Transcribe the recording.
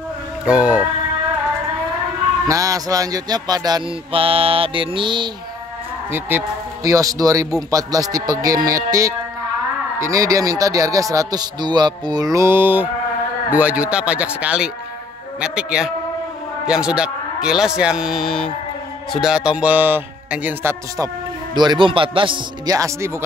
Tuh. Nah, selanjutnya Pak Denny nitip Vios 2014 tipe G Matic. Ini dia minta di harga 122 juta pajak sekali. Matic ya. Yang sudah keyless, yang sudah tombol engine start to stop. 2014 dia asli, bukan.